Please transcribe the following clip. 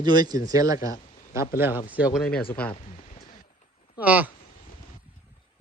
อยู่ให้กินเสร็จแล้วก็กลับไปแล้วครับเสี่ยวคนในแม่สุภาพ อ๋อ